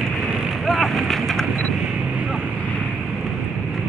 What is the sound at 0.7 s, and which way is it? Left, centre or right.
Vehicle, centre.